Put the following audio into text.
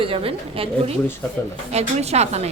যাবেন 1 ভরি 7 আনা। 1 ভরি 7 আনা।